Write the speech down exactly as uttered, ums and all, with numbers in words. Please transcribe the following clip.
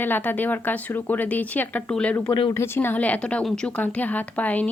লাতা দেওয়ার কাজ শুরু করে দিয়েছি। একটা টুলের উপরে উঠেছি, নাহলে এতটা উঁচু কাঁধে হাত পায়নি।